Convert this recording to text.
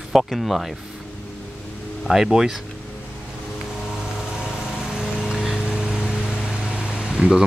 Fucking life. Alright, boys. Dat is.